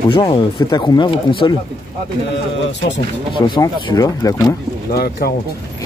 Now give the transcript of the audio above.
Bonjour, faites à combien vos consoles? 60. 60, celui-là, il a combien? Là, 40.